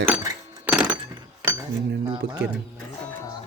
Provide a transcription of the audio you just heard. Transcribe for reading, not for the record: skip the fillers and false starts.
นี่ดูปลาเก็น